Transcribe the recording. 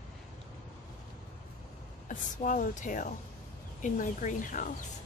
A swallowtail in my greenhouse.